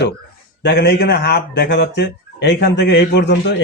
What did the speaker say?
দেখেন এইখানে হাত দেখা যাচ্ছে, এইখান থেকে এই পর্যন্ত।